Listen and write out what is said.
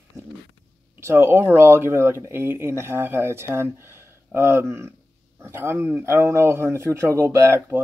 So overall, I'll give it like an 8, 8.5 out of 10. I don't know if in the future I'll go back, but.